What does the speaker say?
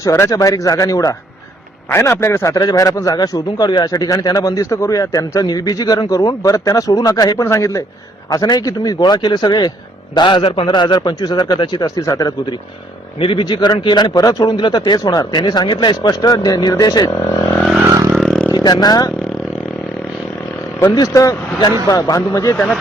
शहराच्या बाहेर एक जागा निवडा आहे ना आपल्याकडे, साताऱ्याच्या बाहेर आपण जागा शोधून काढूया, अशा ठिकाणी त्यांना बंदिस्त करूया, त्यांचं निर्बीजीकरण करून परत त्यांना सोडू नका हे पण सांगितलंय. असं नाही की तुम्ही गोळा केले सगळे 10,000, 15,000, 25,000 कदाचित असतील साताऱ्यात कुत्री, निर्बीजीकरण केलं आणि परत सोडून दिलं तर तेच होणार. त्यांनी सांगितलंय, स्पष्ट निर्देश आहेत की त्यांना बंदिस्त ठिकाणी बांधू, म्हणजे त्यांना.